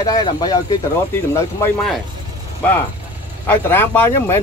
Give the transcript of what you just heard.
ដែរ ដើម្បីឲ្យគេទៅរកទីលំនៅថ្មីម៉ែ។ បាទ ហើយតារាងបាល់ខ្ញុំមិនមែន